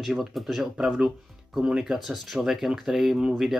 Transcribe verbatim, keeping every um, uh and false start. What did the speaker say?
život, protože opravdu komunikace s člověkem, který mluví.